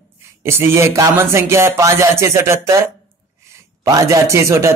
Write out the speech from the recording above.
इसलिए यह कॉमन संख्या है 5678, 5678।